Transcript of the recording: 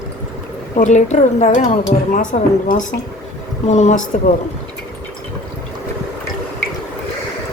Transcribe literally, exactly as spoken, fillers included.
ஒரு லிட்ரு இருந்தாவே நம்மளுக்கு ஒரு மாதம், ரெண்டு மாதம், மூணு மாதத்துக்கு வரும்.